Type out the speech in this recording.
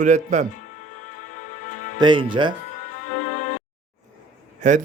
Etmem deyince.